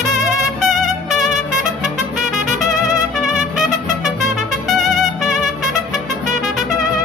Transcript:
(no speech)